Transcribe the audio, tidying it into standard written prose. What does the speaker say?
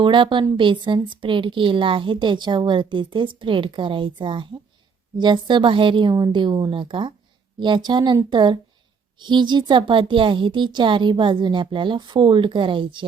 जेवढा पण बेसन स्प्रेड केला आहे त्याच्यावरती ते स्प्रेड करायचं आहे, जास्त बाहेर येऊन देऊ नका. याच्यानंतर ही जी चपाती आहे ती चारही बाजूने आपल्याला फोल्ड करायची.